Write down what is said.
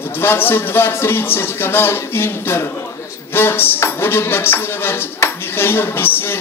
В 22:30 канал Интер Бокс будет боксировать Михаил Бесель.